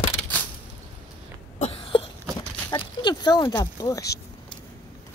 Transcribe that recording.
I think it fell in that bush.